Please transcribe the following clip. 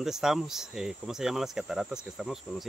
¿Dónde estamos? ¿Cómo se llaman las cataratas que estamos conociendo?